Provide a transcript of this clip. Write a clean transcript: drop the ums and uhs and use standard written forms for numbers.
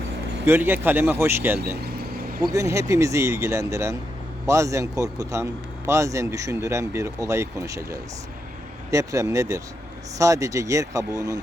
Gölge Kalem'e hoş geldin. Bugün hepimizi ilgilendiren, bazen korkutan, bazen düşündüren bir olayı konuşacağız. Deprem nedir? Sadece yer kabuğunun